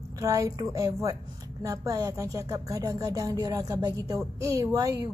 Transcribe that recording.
Try to avoid. Kenapa I akan cakap kadang-kadang dia orang akan bagi tahu, "Eh, why you